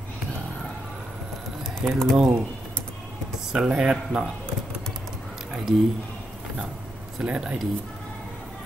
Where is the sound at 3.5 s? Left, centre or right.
Centre.